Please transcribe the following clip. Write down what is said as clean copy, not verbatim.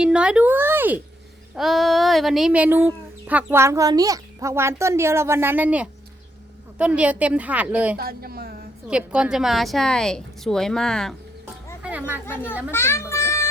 น้อยด้วย เอ้ยวันนี้เมนูผักหวานของเราเนี่ยผักหวานต้นเดียวเราวันนั้นนั่นเนี่ย ต้นเดียวเต็มถาดเลย ตอนจะมา เก็บก่อนจะมาใช่ สวยมาก ขนาดมากแบบนี้แล้วมันเป็นเบอร์